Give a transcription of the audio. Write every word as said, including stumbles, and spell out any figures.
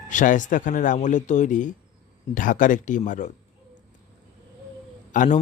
শায়েস্তা খানের আমলে তৈরি ঢাকার একটি ইমারত। আনুমানিক।